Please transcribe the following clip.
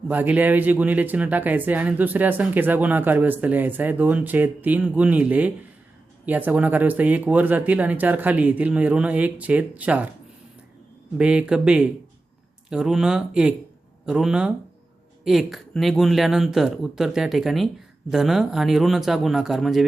भागिलेऐवजी गुणिले चिन्ह टाकायचे आणि दुसऱ्या संख्येचा गुणाकार व्यस्त लिहायचा आहे. 2/3 गुणिले याचा गुणाकार व्यस्त 1 वर जातील आणि 4 खाली येतील, म्हणजे ऋण 1/4. बे एक बे, ऋण 1 ऋण 1 ने गुणल्यानंतर उत्तर त्या ठिकाणी धन आणि ऋणचा गुणाकार म्हणजे.